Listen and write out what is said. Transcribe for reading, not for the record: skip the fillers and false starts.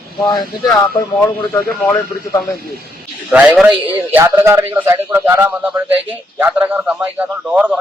എന്നിട്ട് അപ്പോൾ മോളും കൂടി ചോദിച്ചാൽ മോളെയും പിടിച്ച് തള്ളുകയും ചെയ്തു. ഡ്രൈവർ ഈ യാത്രക്കാരുടെ സൈഡിൽ കൂടെ ചാടാൻ വന്നപ്പോഴത്തേക്ക് യാത്രക്കാർ സമ്മതിക്കാത്ത ഡോർ.